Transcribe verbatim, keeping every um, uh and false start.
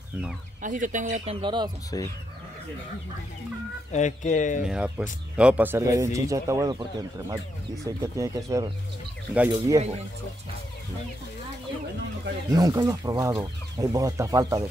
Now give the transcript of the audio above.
No. Así te tengo yo tembloroso. Sí. Es que... Mira, pues. No, para hacer gallo en sí. chicha está bueno porque entre más dicen que tiene que ser gallo viejo. Sí. Nunca lo has probado. Ay, vos esta falta de